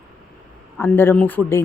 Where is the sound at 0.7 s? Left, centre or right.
Centre.